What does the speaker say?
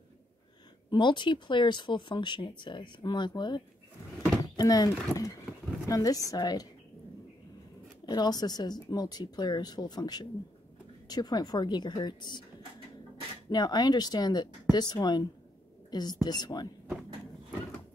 Multiplayer's full function, it says. I'm like, what? And then on this side, it also says multiplayer's full function, 2.4 gigahertz. Now, I understand that this one is this one.